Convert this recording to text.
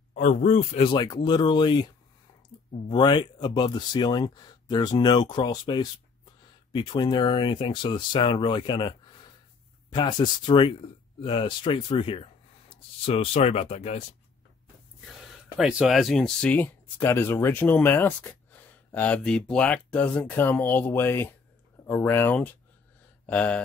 Our roof is like literally right above the ceiling. There's no crawl space between there or anything, so the sound really kind of passes straight through here. So sorry about that, guys. All right, so as you can see, it's got his original mask. The black doesn't come all the way around.